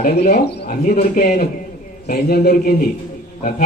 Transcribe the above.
అడవిలో అన్ని దొరికాయి ఆయనకు, సైన్యం దొరికింది. తథా.